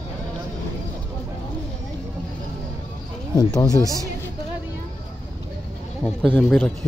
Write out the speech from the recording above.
Entonces, como pueden ver aquí.